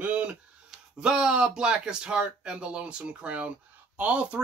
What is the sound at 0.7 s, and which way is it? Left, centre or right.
Speech, centre.